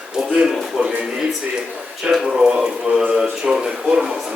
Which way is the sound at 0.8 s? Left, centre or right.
Right.